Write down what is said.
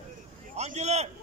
Ангеле!